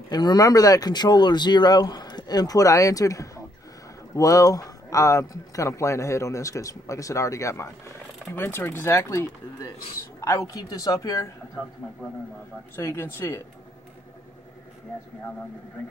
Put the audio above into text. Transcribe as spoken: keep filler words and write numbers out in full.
And remember that controller zero input I entered? Well, I'm kind of playing ahead on this because, like I said, I already got mine. You enter exactly this. I will keep this up here so you can see it. He asked me how long you've been drinking.